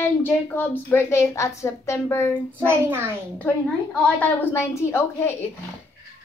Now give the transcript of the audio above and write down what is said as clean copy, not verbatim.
Jacob's birthday is at September 29. 29? Oh, I thought it was 19. Okay.